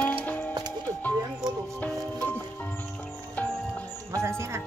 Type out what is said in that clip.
我上先啦。